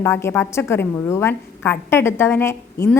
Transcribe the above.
ഉണ്ടാക്കിയ പച്ചക്കറി മുഴുവൻ കട്ടെടുത്തവനെ ഇന്ന്.